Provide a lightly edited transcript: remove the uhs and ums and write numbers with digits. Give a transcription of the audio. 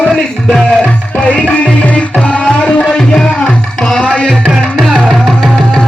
இந்த பைகிளியை பாருமையா மாய கண்ணா.